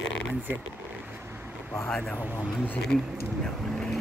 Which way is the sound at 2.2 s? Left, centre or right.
Centre.